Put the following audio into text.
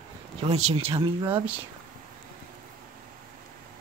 You want some tummy rubs?